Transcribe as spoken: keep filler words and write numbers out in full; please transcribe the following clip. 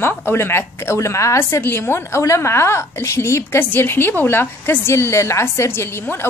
اولا مع اولا مع عصير ليمون، اولا مع الحليب، كاس ديال الحليب اولا كاس ديال العصير ديال الليمون.